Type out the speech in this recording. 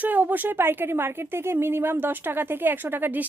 অবশ্যই পাইকারি মার্কেট থেকে মিনিমাম 10 টাকা থেকে 100 টাকা।